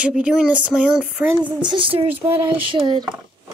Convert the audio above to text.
Should be doing this to my own friends and sisters, but I should.